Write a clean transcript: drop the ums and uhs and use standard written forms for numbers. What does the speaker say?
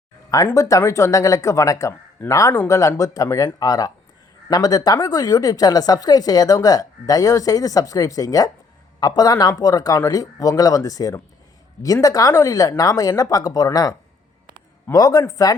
அன்பு தமிழ் சொந்தங்களுக்கு வணக்கம். நான் உங்கள் அன்பு தமிழன் ஆரா. நமது தமிழ் கோயில் யூடியூப் சேனலை சப்ஸ்கிரைப் செய்யாதவங்க தயவு செய்து சப்ஸ்கிரைப் செய்யுங்க. அப்போ தான் நான் போடுற காணொளி உங்களை வந்து சேரும். இந்த காணொலியில் நாம் என்ன பார்க்க போகிறோன்னா, மோகன் ஃபேன்.